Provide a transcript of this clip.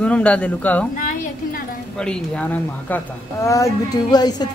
दोनों में डाल दे लुका हो। नहीं, एक ना डाल। बड़ी भयानक महका था आज बिटुआ ऐसे।